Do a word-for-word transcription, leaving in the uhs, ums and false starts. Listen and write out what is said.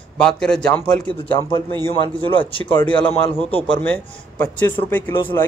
बात करें जामफल की तो जामफल में यूँ मान के चलो अच्छी क्वालिटी वाला माल हो तो ऊपर में पच्चीस रुपये किलो से।